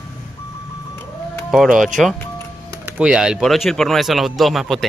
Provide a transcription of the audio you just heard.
Por 8. Cuidado, el por 8 y el por 9 son los dos más potentes.